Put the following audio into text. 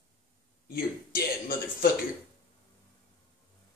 You're dead, motherfucker.